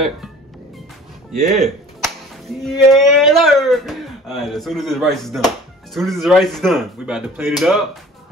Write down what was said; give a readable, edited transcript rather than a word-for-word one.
Yeah. Yeah. All right, as soon as this rice is done, we about to plate it up.